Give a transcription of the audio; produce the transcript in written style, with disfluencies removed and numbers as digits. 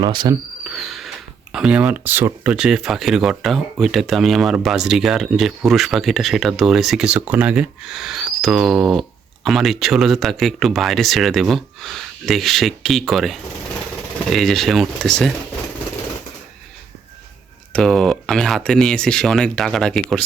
আছেন। আমি আমার ছোট্ট যে পাখির ঘরটা, ওইটাতে আমি আমার বাজরিগার যে পুরুষ পাখিটা সেটা দৌড়েছি কিছুক্ষণ আগে। তো আমার ইচ্ছে হলো যে তাকে একটু বাইরে ছেড়ে দেব, দেখ সে কি করে। এই যে সে উঠতেছে। তো আমি হাতে নিয়েছি, সে অনেক ডাকাডাকি করছে।